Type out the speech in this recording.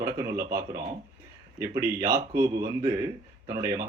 தொடக்க நூலில் பார்க்குறோம், எப்படி யாக்கோபு வந்து தன்னுடைய